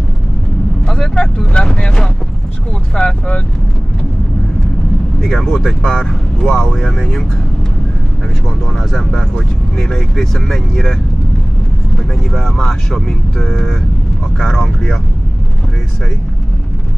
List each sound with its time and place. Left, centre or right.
0.8 s speech: centre
5.2 s speech: centre
8.7 s speech: centre
12.2 s speech: centre